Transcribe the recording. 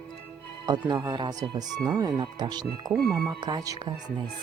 Одного разу весною на пташнику мама качка знайшла.